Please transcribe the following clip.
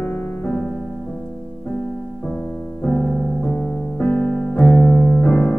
(no speech)